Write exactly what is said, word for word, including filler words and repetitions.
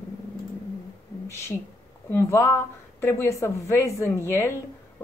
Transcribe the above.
Și cumva trebuie să vezi în el.